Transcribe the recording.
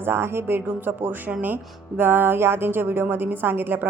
आहे बेडरूमचा पोर्शन आहे. या आधीच्या व्हिडिओमध्ये मी सांगितल्याप्रमाणे.